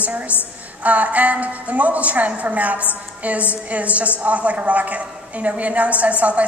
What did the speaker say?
Users. And the mobile trend for maps is just off like a rocket. You know, we announced at South by